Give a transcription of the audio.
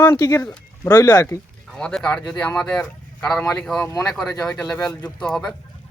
কি কি রইলো আর কি? আমাদের কার্ড যদি আমাদের কাড়ার মালিক মনে করে যে হয়তো লেভেল যুক্ত হবে।